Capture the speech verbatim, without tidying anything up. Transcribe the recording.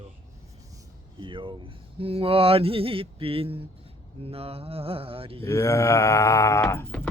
영원히 빛나리. 이야.